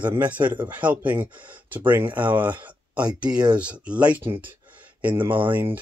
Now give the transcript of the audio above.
The method of helping to bring our ideas latent in the mind.